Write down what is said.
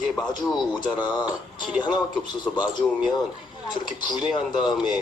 이게 마주 오잖아. 길이 하나밖에 없어서 마주 오면 저렇게 분해한 다음에.